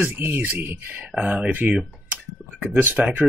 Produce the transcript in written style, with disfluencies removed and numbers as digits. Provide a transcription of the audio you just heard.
Is easy. If you look at this factor.